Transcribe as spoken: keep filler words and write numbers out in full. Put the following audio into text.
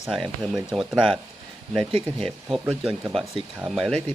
ทรายอำเภอเมืองจังหวัดตราด ในที่เกิดเหตุพบรถยนต์กระบะสีขาวหมายเลขทะ